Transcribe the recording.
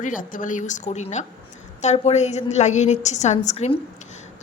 রাত্রেবেলা ইউজ করি না। তারপরে এই যে লাগিয়ে নিচ্ছি সানস্ক্রিন।